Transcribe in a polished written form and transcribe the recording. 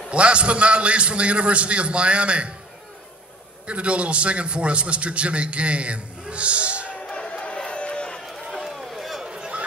Last but not least, from the University of Miami, here to do a little singing for us, Mr. Jimmy Gaines.